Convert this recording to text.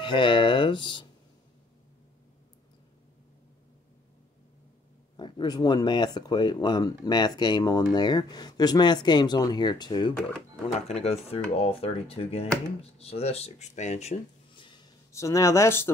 Has, there's one math game on there. There's math games on here too, but we're not going to go through all 32 games. So that's the expansion. So now that's the